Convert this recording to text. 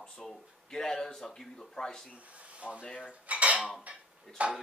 So get at us. I'll give you the pricing on there. It's really